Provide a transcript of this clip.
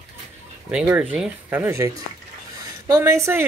Bem gordinho, tá no jeito. Bom, mas é isso aí.